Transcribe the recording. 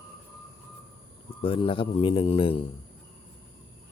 เบิ้ลนะครับผมมี11